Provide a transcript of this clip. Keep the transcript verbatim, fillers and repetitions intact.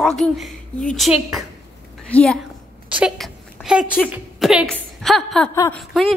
Talking, you chick. Yeah. Chick. Hey, chick picks. Ha ha ha. When